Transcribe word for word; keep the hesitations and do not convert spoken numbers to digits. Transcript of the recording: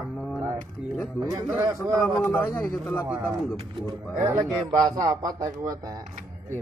Ya dulu ya, setelah mengenalnya, setelah kita menggebur, Pak. Eh, lagi bahasa apa teh kuwe teh?